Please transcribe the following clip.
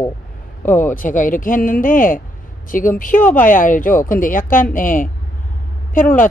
제가 이렇게 했는데 지금 피워봐야 알죠. 근데 약간, 예, 페롤라.